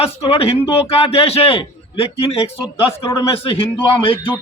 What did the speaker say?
10 करोड़ हिंदुओं का देश है, लेकिन 110 करोड़ में से हिंदू हम एकजुट।